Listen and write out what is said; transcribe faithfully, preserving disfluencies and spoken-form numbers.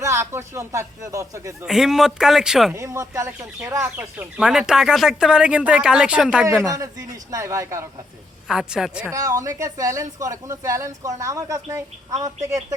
আকর্ষণ থাকছে দর্শকের জন্য। হিম্মত কালেকশন। হিম্মত কালেকশন, সেরা আকর্ষণ। মানে টাকা থাকতে পারে কিন্তু এই কালেকশন থাকবে না। এই ধরনের জিনিস নাই ভাই কারো কাছে। আচ্ছা আচ্ছা। এটা অনেকে চ্যালেঞ্জ করে, কোনো চ্যালেঞ্জ করে না। আমার কাছে নাই, আমার থেকে এর থেকে।